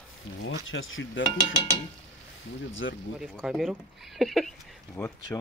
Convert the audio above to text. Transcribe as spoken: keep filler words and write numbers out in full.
Вот сейчас чуть дотушим, и будет зергут. Смотри в камеру. Вот что.